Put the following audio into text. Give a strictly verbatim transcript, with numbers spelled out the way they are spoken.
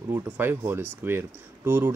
root five whole square two root.